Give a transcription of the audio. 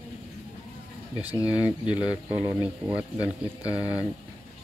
Biasanya bila koloni kuat dan kita